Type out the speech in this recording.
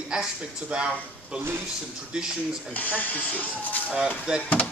Aspects of our beliefs and traditions and practices that